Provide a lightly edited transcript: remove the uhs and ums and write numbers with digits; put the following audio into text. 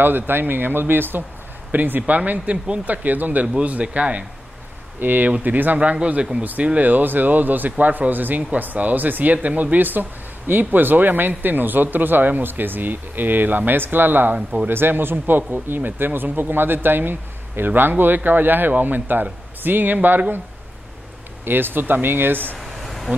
De timing hemos visto, principalmente en punta, que es donde el boost decae. Utilizan rangos de combustible de 12.2, 12.4, 12.5 hasta 12.7 hemos visto. Y pues obviamente nosotros sabemos que si la mezcla la empobrecemos un poco y metemos un poco más de timing, el rango de caballaje va a aumentar. Sin embargo, esto también es